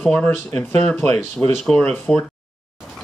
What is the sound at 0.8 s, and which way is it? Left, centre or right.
Speech, centre.